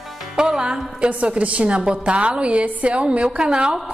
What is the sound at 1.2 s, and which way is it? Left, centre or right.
A woman's voice, right.